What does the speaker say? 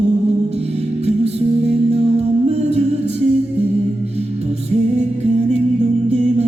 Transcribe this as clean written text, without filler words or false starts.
괜스레 너와 마주칠 때 어색한 행동들.